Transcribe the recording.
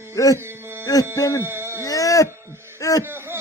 Eh, eh benim. Eh, eh.